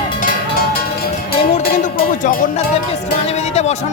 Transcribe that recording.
এই মুহূর্তে কিন্তু প্রভু জগন্নাথ দেবকে স্নানে বেদিতে বসানো।